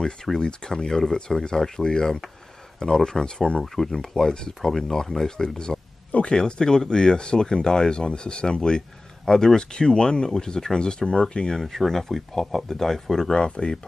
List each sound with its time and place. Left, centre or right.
0.0 s speech: centre
3.6 s speech: centre
11.5 s speech: centre
13.3 s speech: left